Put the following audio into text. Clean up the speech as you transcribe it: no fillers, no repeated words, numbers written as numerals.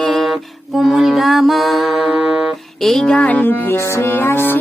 কোমল gamma, এই গান ভেসে আসে।